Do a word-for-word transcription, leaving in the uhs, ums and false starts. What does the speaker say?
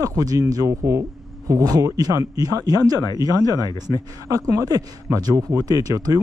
個人情報保護法違反、違反、違反じゃない、違反じゃないですね。あくまで、まあ、情報提供という。